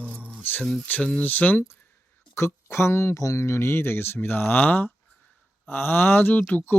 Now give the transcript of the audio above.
선천성 극황복륜이 되겠습니다. 아주 두꺼운.